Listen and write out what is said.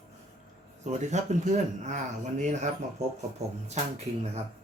สวัสดีครับเพื่อนๆวันนี้นะครับมาพบกับผมช่างคิงนะครับ